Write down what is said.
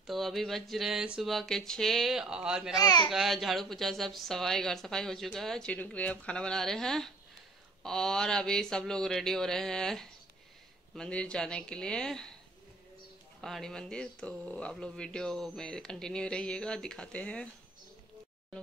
तो अभी बज रहे हैं सुबह के 6 और मेरा हो चुका है झाड़ू पोछा सब सफाई, घर सफाई हो चुका है। चीनू के लिए अब खाना बना रहे हैं और अभी सब लोग रेडी हो रहे हैं मंदिर जाने के लिए, पहाड़ी मंदिर। तो आप लोग वीडियो में कंटिन्यू रहिएगा, दिखाते हैं।